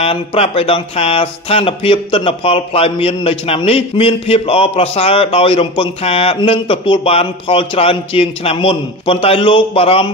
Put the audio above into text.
នប្រាប់ឲ្យដឹងថា ស្ថានភាពទិន្នផលផ្លែមៀននៅឆ្នាំនេះមានភាពល្អប្រសើរ ដោយរំពឹងថានឹងទទួលបានផលច្រើនជាងឆ្នាំមុន ប៉ុន្តែលោកបារម្ភ។